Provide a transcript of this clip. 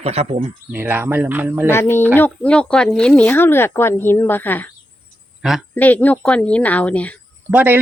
นะครับผม นี่ล่ะมันเลย บาดนี้ยกก้อนหินนี่เฮาเลือกก้อนหินบ่ค่ะ ฮะ เลขยกก้อนหินเอาเนี่ย บ่ได้